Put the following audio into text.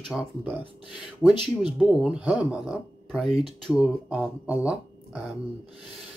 Child from birth. When she was born, her mother prayed to Allah.